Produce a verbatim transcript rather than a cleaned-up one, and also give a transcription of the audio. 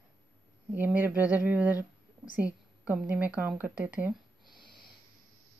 ये मेरे ब्रदर भी उधर उसी कंपनी में काम करते थे।